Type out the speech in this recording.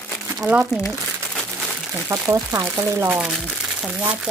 รอบนี้ เห็นเขาโพสต์ขายก็เลยลองขออนุญาตแกะ